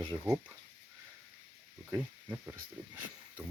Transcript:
Гоп, який не перестрибнеш. Тому